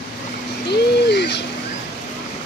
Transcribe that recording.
Eesh.